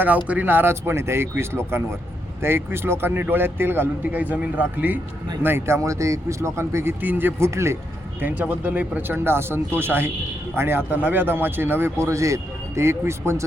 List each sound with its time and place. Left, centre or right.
0.3 s a man's voice: right
8.2 s a man's voice: centre